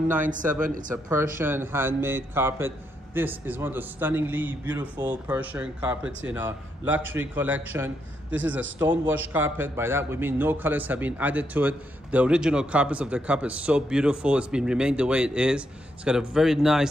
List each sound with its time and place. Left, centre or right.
0.2 s speech: right
0.9 s a man's voice: centre